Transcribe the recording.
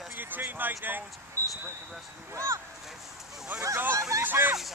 For your teammate then. Sprint the rest of the way. Okay? So go to goal, finish it.